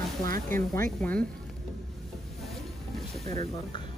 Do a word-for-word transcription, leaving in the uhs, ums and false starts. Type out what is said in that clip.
A black and white one. There's a better look.